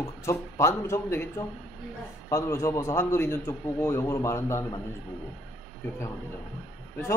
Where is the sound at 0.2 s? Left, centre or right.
Left.